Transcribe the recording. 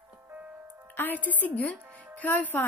Ertesi gün köy